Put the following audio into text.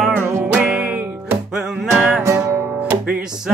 Away will not be.